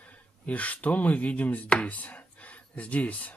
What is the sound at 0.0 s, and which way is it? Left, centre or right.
Speech, left.